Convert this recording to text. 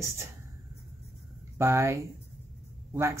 By Lax.